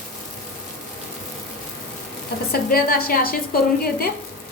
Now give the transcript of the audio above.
आता सगळ्यात असे असेच करून घेते.